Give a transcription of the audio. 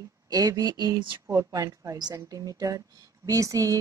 AB is 4.5 cm, BC